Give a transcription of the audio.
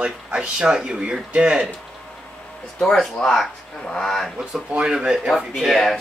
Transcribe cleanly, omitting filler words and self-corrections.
Like, I shot you, you're dead. This door is locked. Come on. What's the point of it if you can't